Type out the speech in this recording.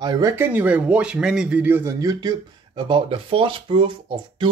I reckon you have watched many videos on YouTube about the false proof of